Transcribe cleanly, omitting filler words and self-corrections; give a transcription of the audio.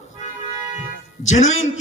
Genuine.